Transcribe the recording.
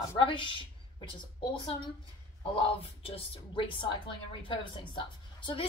Rubbish, which is awesome. I love just recycling and repurposing stuff. So this